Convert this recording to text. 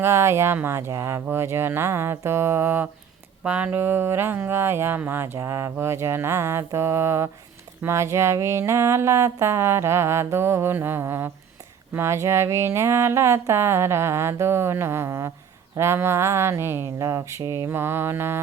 या माझ्या भजनात, पांडुरंगा या माझ्या भजनात. माझ्या विण्याला तारा दोन, माझ्या विण्याला तारा दोन, राम आणि लक्ष्मण.